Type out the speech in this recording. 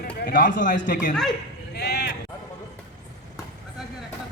And also nice taken.